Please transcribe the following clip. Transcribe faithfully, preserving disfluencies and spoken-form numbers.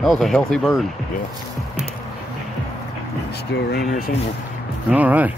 That was a healthy bird. Yeah. He's still around there somewhere. All right.